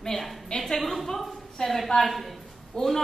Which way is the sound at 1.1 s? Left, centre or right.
Centre.